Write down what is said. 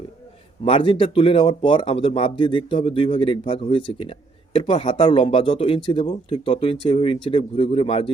মার্জিনটা তুলে নেওয়ার পর আমাদের মাপ দিয়ে দেখতে হবে দুই ভাগের এক ভাগ হয়েছে কিনা। এরপর হাতার লম্বা যত ইঞ্চি দেবো ঠিক তত ইঞ্চি এভাবে ইঞ্চি টেপ ঘুরে ঘুরে মার্জিন।